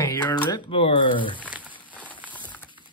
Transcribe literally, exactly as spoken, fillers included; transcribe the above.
Your Ripboar.